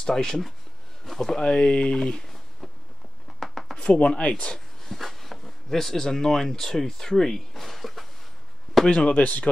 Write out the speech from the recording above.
Station. I've got a 418. This is a 923. The reason I've got this is because